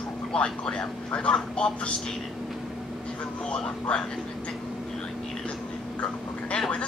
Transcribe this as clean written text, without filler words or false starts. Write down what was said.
Prove it. Well, I could have. I could have obfuscated even more than Brad. But I didn't really need it. Didn't need it. Good. Okay. Anyway, this.